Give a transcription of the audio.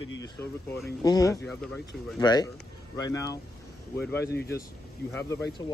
You're still recording, as you have the right to right now, sir. Right now, we're advising you just, you have the right to walk.